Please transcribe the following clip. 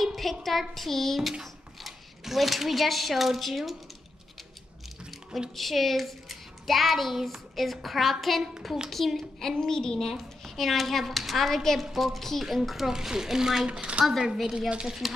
We picked our teams, which we just showed you, which is Daddy's is Kraken, Pukin, and Meatiness, and I have Arage, Boki, and Croki in my other videos if you